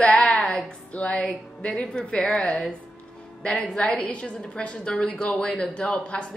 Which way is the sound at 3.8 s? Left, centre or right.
Left.